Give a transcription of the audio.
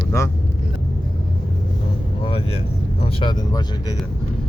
Да? Ну, молодець. Он ще один, бачиш, дядя.